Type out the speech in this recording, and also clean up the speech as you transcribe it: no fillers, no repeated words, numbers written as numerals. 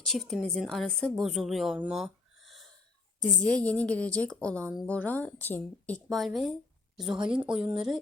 Çiftimizin arası bozuluyor mu? Diziye yeni girecek olan Bora kim? İkbal ve Zuhal'in oyunları.